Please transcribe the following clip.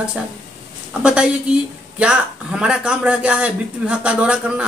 से आ गए। अब बताइए कि क्या हमारा काम रह गया है वित्त विभाग का दौरा करना?